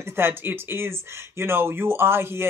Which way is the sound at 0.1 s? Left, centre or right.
Right.